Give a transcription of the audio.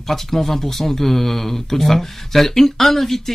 Pratiquement 20% que de femmes. C'est-à-dire un invité.